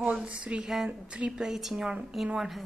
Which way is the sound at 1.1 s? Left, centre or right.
Right.